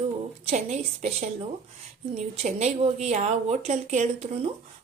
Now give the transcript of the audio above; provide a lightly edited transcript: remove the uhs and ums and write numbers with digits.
Chennai special. ನೀವು ಚೆನ್ನೈಗೆ ಹೋಗಿ ಯಾವ ಹೋಟ್ಲಲ್ಲಿ ಕೇಳಿದ್ರೂ.